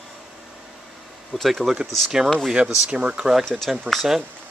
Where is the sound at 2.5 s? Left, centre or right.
Centre.